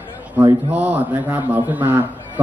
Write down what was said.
หอยทอดนะครับเหมาขึ้นมา